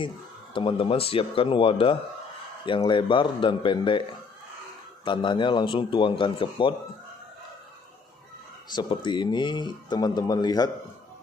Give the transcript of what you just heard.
Teman-teman siapkan wadah yang lebar dan pendek. Tanahnya langsung tuangkan ke pot. Seperti ini teman-teman lihat.